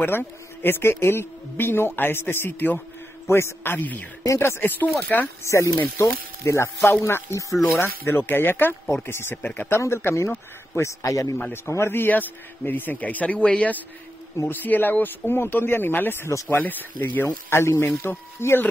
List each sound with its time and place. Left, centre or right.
0.0 s speech: left
5.4 s speech: left
9.8 s speech: left
11.0 s a man's voice: left